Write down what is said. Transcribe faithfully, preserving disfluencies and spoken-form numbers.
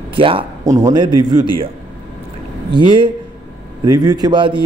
क्या उन्होंने रिव्यू दिया। ये रिव्यू के बाद ये।